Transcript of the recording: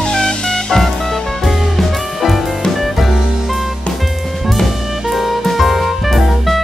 (no speech)